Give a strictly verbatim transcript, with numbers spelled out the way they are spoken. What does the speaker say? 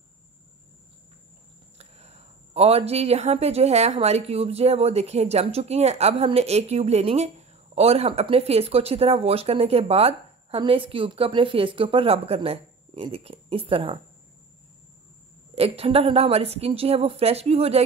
और जी यहाँ पे जो है हमारी क्यूब जो है वो देखें जम चुकी हैं। अब हमने एक क्यूब लेनी है और हम अपने फेस को अच्छी तरह वॉश करने के बाद हमने इस क्यूब को अपने फेस के ऊपर रब करना है। ये देखें इस तरह एक ठंडा ठंडा हमारी स्किन जो है वो फ्रेश भी हो जाएगी।